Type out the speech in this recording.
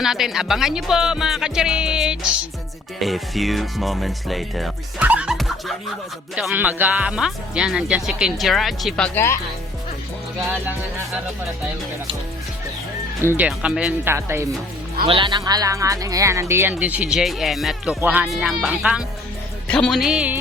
Natin, abangan niyo po, mga kacharich. A few moments later. Ito ang magama. Yan, nandyan si King Gerard, si Paga. Mag-aalangan na araw pala tayo magdala ko. Hindi, kami ng tatay mo. Wala nang alangan. Ayan, nandiyan din si JM at kukuhanin na ang bangkang Kamuning.